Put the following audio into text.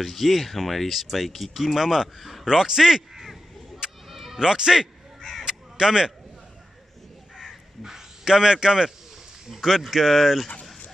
ये हमारी स्पाइकी की मामा Roxy, Roxy, come here, come here, come here, good girl.